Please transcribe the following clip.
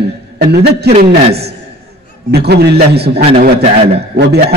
أن نذكر الناس بقول الله سبحانه وتعالى.